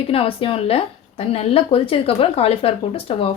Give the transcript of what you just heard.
வைக்கணும் அவசியம் இல்லை. தண்ணி நல்லா கொதிச்சதுக்கப்புறம் காலிஃப்ளவர் போட்டு ஸ்டவ் ஆஃப்.